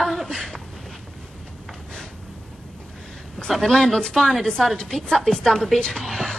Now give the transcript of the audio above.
Looks like the landlord's finally decided to pick up this dump a bit.